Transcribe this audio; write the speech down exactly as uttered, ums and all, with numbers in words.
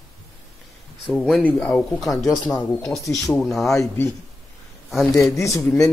So when I will cook am just now, I go come still show una how e be. And uh, this remaining.